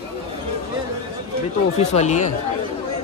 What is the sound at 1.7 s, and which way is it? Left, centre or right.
Speech, centre.